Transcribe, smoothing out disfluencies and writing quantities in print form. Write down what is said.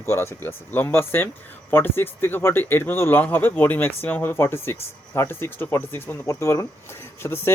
করা আছে ভিউয়ার্স। লম্বা সেম 46 থেকে 48 পর্যন্ত লং হবে, বডি ম্যাক্সিমাম হবে 46, 36 to 46 পর্যন্ত পড়তে পারবেন। সাথে।